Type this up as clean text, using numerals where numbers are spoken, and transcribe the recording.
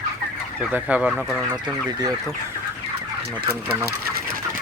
তো দেখা হবে অন্য কোনো নতুন ভিডিওতে, নতুন কোনো।